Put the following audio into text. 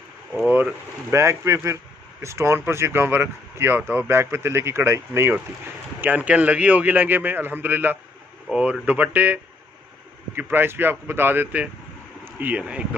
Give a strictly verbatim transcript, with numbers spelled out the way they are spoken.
और बैक पे फिर स्टोन पर ये गम वर्क किया होता है और बैक पे तिले की कढ़ाई नहीं होती। Can can लगी होगी लहंगे में अल्हम्दुलिल्लाह। और दुपट्टे की प्राइस भी आपको बता देते हैं। ये ना एक।